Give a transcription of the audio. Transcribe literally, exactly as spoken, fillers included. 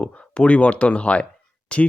পরিবর্তন হয়। ঠিক।